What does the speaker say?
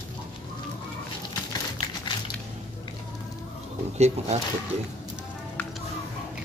Khủng khiếp con ác thiệt chứ.